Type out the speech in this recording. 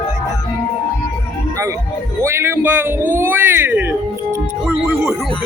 เอา อุ้ย ลืมเบิ่ง อุ้ย อุ้ย อุ้ย อุ้ย